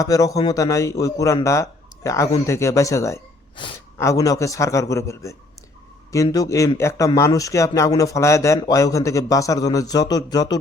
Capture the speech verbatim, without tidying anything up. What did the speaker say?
সাপেরও ক্ষমতা নাই ওই কোরআনটা আগুন থেকে বেঁচে যায়, আগুনে ওকে ছারখার করে ফেলবে। কিন্তু এই একটা মানুষকে আপনি আগুনে ফালাইয়া দেন, ওই ওখান থেকে বাঁচার জন্য যত যত।